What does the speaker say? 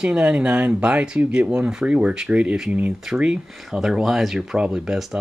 $15.99, buy two, get one free. Works great if you need three. Otherwise, you're probably best